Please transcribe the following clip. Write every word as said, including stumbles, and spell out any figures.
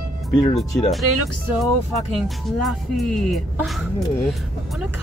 Peter the cheetah. They look so fucking fluffy. Oh, I wanna